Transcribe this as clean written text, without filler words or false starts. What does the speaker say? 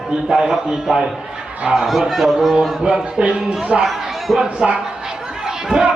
ดีใจครับดีใจ เพื่อนจรูนเพื่อนตินศักดิ์เพื่อนศักดิ์ เพื่อน